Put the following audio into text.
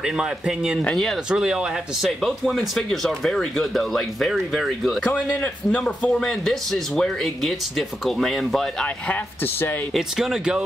in my opinion. And yeah, that's really all I have to say. Both women's figures are very good, though. Like, very, very good. Coming in at number 4, man, this is where it gets difficult, man, but I have to say it's gonna go